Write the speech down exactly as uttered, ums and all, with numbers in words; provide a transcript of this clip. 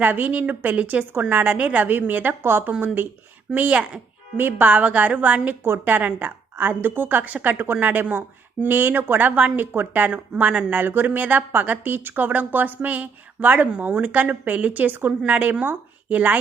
రవి నిన్ను పెళ్లి చేసుకున్నాడని రవి మీద కోపముంది. మీ మీ బావగారు వాణ్ణి కొట్టారంట, అందుకు కక్ష కట్టుకున్నాడేమో. నేను కూడా వాణ్ణి కొట్టాను. మన నలుగురి మీద పగ తీర్చుకోవడం కోసమే వాడు మౌనికను పెళ్లి చేసుకుంటున్నాడేమో. ఇలా.